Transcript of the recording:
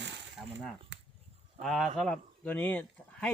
สามนาค สำหรับตัวนี้ให้